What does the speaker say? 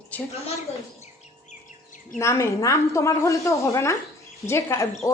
আমার নামে নাম তোমার হলে তো হবে না, যে।